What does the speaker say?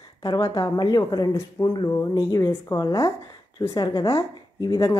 తర్వాత మళ్ళీ ఒక 2 స్పూన్లు నెయ్యి వేసుకోవాలా. చూసారు కదా, ఈ విధంగా.